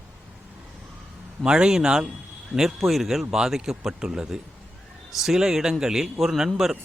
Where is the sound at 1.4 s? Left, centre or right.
Centre.